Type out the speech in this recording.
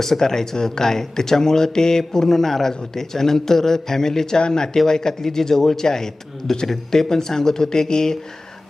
कसं करायचं काय, त्याच्यामुळं ते पूर्ण नाराज होते. त्यानंतर फॅमिलीच्या नातेवाईकातली जी जवळचे आहेत दुसरे, ते पण सांगत होते की.